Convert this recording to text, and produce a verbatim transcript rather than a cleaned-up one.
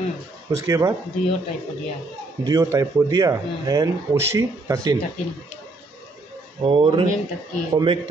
उसके बाद? Duo Taipodia. Duo Taipodia and Oshi thirteen. Thirteen. और ओमेक।